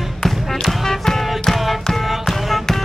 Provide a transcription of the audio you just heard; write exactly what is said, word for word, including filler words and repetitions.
Vi har en stadig karakter og en.